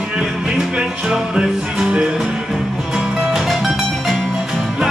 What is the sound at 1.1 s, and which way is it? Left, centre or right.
Music, centre.